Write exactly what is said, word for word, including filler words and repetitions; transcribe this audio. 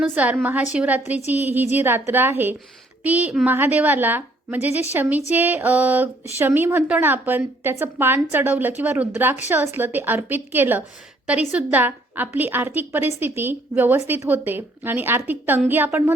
नुसार महाशिवरात्रीची ही जी रात्र आहे ती महादेवाला म्हणजे जे शमीचे शमी म्हणतो ना आपण, त्याचं पान चढवलं किंवा रुद्राक्ष असलं ते अर्पित केलं तरीसुद्धा आपली आर्थिक परिस्थिती व्यवस्थित होते आणि आर्थिक तंगी आपण म्हणतो.